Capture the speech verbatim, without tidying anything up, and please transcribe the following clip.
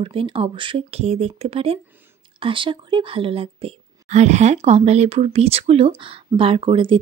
করবেন, অবশ্যই খেয়ে দেখতে পারেন, আশা করি ভালো লাগবে। আর হ্যাঁ, কমলা লেবুর বীজগুলো বার করে দিতে।